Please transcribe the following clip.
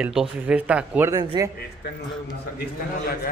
El 2 es esta, acuérdense. Esta no la.